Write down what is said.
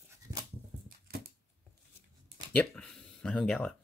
Yep, my Hungala.